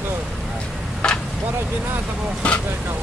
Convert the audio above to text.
Bora de nada,